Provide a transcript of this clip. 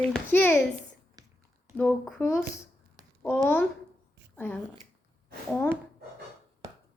8, 9, 10, ayağım 10.